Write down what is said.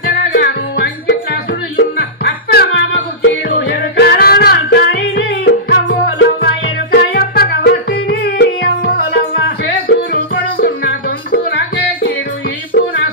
తెలగాను అంకిట్ల సుడియున్న అత్త మామకు కీడు. ఎరుకాల నాచారిని అవ్వోలవ్వ ఎరుక ఎప్పక వస్తిని అవ్వోలవ్వ. చేతులు పొడుగున్న గొంతులకే కీడు ఈపున.